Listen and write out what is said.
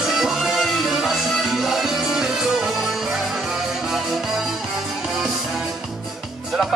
De la